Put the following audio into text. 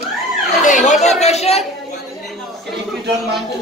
Okay, one more question. If you don't mind.